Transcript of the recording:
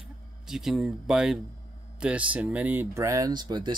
You can buy this in many brands, but this